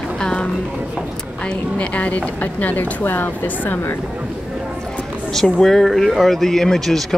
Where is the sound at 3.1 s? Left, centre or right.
Left.